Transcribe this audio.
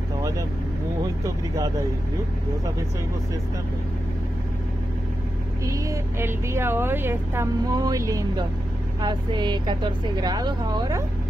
Então, olha, muito obrigado aí, viu? Deus abençoe vocês também. Y el día hoy está muy lindo. Hace 14 grados ahora.